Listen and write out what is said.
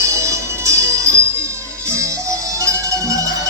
(no speech)